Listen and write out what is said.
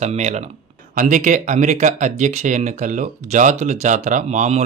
సమ్మేళనం. అందుకే అమెరికా అధ్యక్ష ఎన్నికల్లో జాతుల జాతర మామూలు.